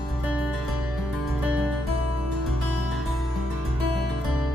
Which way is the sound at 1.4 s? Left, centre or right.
Right.